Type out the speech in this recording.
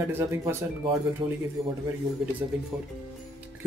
A deserving person, God will truly give you whatever you will be deserving for.